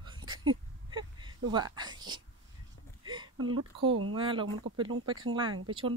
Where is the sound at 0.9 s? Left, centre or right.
Centre.